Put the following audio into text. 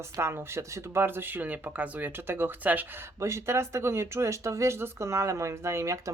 Zastanów się, to się tu bardzo silnie pokazuje, czy tego chcesz, bo jeśli teraz tego nie czujesz, to wiesz doskonale moim zdaniem, jak to